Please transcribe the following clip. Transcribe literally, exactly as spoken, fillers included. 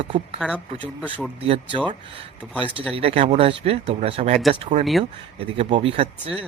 খুব খারাপ, প্রচণ্ড সর্দি আর জ্বর। তো ভয়েসটা জানি না কেমন আসবে, তোমরা সব অ্যাডজাস্ট করে নিও। এদিকে ববি খাচ্ছে।